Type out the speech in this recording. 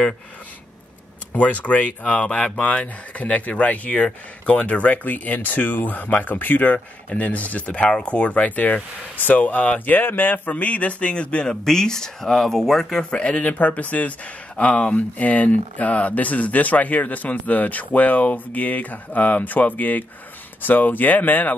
Works great. I have mine connected right here, going directly into my computer, and then this is just the power cord right there. So yeah, man, for me, this thing has been a beast of a worker for editing purposes. This is this right here. This one's the 12 gig, 12 gig. So yeah, man, I